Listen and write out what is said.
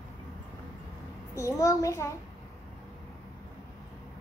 สีม่วงไหมคะ